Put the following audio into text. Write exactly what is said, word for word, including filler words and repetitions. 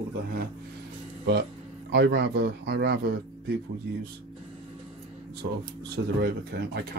Of the hair. But I rather I rather people use sort of scissor over comb. I can.